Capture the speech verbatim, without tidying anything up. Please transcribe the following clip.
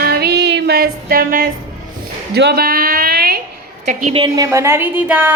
આવી મસ્ત મસ્ત. જો ભાઈ, ચકીબેન મેં બનાવી દીધા.